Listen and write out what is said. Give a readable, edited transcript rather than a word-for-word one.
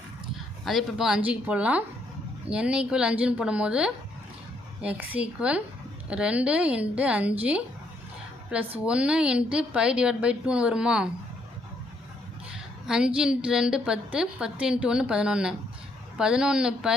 அதே இப்போ அஞ்சுக்கு போடலாம். என் ஈக்குவல் அஞ்சுன்னு போடும்போது X equal ரெண்டு இன்ட்டு அஞ்சு ப்ளஸ் ஒன்று into pi divide by டூன்னு வருமா? அஞ்சு இன்ட்டு ரெண்டு 10, 10 இன்ட்டு ஒன்று 11, 11 பை.